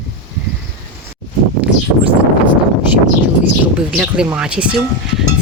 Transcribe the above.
Ось таку підставку ще мій чоловік зробив для клематісів.